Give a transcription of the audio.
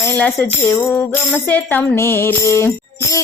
કૈલાસ જેવું ગમશે તમને રે.